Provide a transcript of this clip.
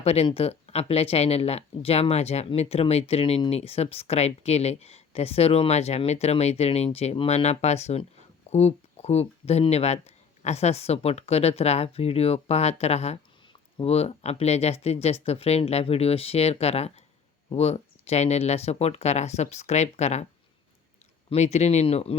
पर्यंत आपल्या चॅनलला ज्या माझ्या मित्रमैत्रिणींनी सबस्क्राईब केले त्या सर्व माझ्या मित्रमैत्रिणींचे मनापासून खूप खूप धन्यवाद. असाच सपोर्ट करत राहा, व्हिडिओ पाहत राहा व आपल्या जास्तीत जास्त फ्रेंडला व्हिडिओ शेअर करा व चॅनलला सपोर्ट करा, सबस्क्राईब करा. मैत्रिणींनो.